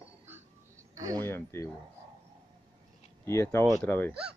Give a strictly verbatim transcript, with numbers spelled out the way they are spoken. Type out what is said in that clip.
Muy antiguas. Y esta otra vez.